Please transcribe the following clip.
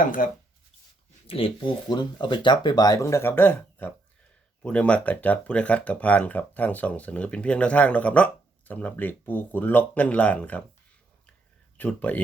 ครับ เลขปู่ขุนเอาไปจับไปบายเบิ่งนะครับเด้อครับ ผู้ใดมักกะจัดผู้ใดคัดกะผ่านครับทางส่องเสนอเป็นเพียงแนวทางเนาะครับเนาะสำหรับเลขปู่ขุนล็อกเงินล้านครับ ชุดพระเอก